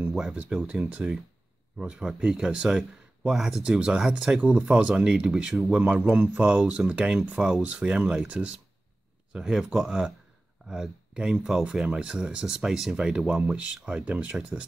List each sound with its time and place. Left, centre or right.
0.1 s speech: centre
0.7 s speech: centre
4.4 s speech: centre
9.3 s speech: centre